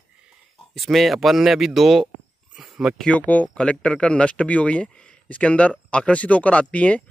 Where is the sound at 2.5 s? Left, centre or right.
Centre.